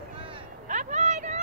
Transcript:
Up high, girl!